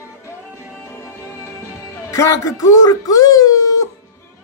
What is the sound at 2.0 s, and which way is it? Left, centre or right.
Speech, left.